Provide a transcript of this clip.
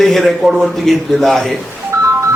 हे रेकॉर्डवरती घेतलेलं आहे.